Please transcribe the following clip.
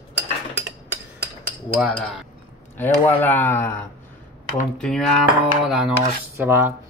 Voilà. E voilà. Continuiamo la nostra.